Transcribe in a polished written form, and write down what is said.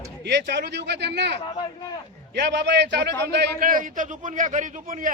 हे चालू देऊ का त्यांना? या बाबा, हे चालू घेऊन जा इकडे, इथं झोपून घ्या, घरी झोपून घ्या.